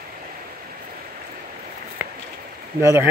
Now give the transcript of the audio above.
Another